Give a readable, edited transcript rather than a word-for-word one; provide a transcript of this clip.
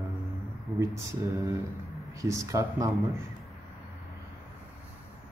With his card number.